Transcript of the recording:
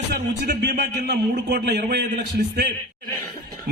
ఉచిత బీమా కింద 3,25,00,000 ఇస్తే.